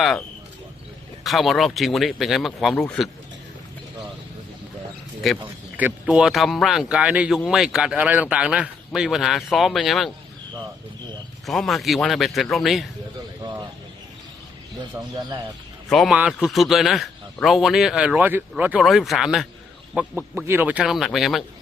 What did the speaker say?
เข้ามารอบชิงวันนี้เป็นไงบ้างความรู้สึก ก็รู้สึกดีใจครับที่ได้ เก็บ เข้าชิง เก็บตัวทำร่างกายนี่ยุงไม่กัดอะไรต่างๆ นะ ไม่มีปัญหาซ้อมเป็นไงบ้าง ก็เต็มที่ครับ ซ้อมมากี่วันนะเบ็ดเสร็จรอบนี้ ก็เดือนสองเดือนได้ครับ ซ้อมมาสุดๆเลยนะ เราวันนี้113นะเมื่อกี้เราไปชั่งน้ำหนักเป็นไงบ้าง